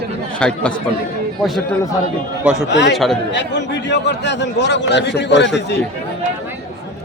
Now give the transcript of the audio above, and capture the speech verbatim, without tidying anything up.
ষাট পাঁচপান্ন। পঁয়ষট্টি হলে ছাড়ে দিন। পঁয়ষট্টি হলে ছাড়ে দেবে। এখন ভিডিও করতে আছেন, একশো পঁয়ষট্টি।